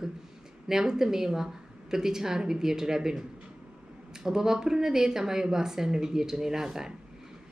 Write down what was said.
නැවත මේවා ප්‍රතිචාර විදියට ලැබෙනවා. ඔබ වපුරන දේ තමයි ඔබ අස්වැන්න විදියට නෙලා ගන්නේ.